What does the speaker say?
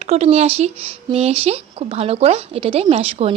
করে নিয়ে আসি, নিয়ে এসে খুব ভালো করে এটা দিয়ে ম্যাশ করে।